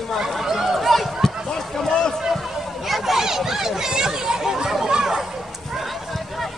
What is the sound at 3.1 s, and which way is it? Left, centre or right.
Chatter, centre.